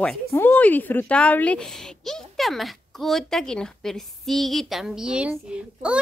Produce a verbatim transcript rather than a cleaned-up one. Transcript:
Bueno, muy disfrutable. Esta mascota que nos persigue también.